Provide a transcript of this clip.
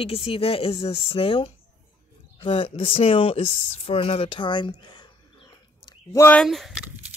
You can see that is a snail, but the snail is for another time. 1.